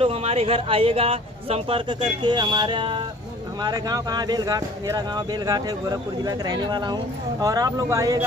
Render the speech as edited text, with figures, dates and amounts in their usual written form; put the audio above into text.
लोग हमारे घर आइएगा, संपर्क करके। हमारे गांव कहाँ बेलघाट, मेरा गांव बेलघाट है, गोरखपुर जिला का रहने वाला हूँ। और आप लोग आइएगा।